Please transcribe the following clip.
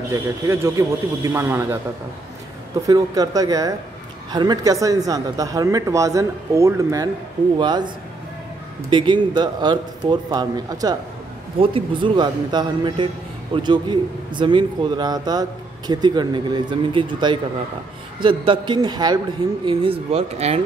के, ठीक है, जो कि बहुत ही बुद्धिमान माना जाता था। तो फिर वो करता क्या है, हर्मिट कैसा इंसान था? The hermit was an old man who was digging the earth for farming. अच्छा, बहुत ही बुजुर्ग आदमी था हर्मिट एक, और जो कि ज़मीन खोद रहा था खेती करने के लिए, ज़मीन की जुताई कर रहा था। अच्छा, the king helped him in his work and